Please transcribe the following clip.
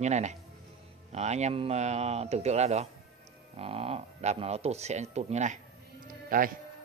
Như này này. Đó, anh em tưởng tượng ra được không? Đó, đạp nó tụt sẽ tụt như này. Đây.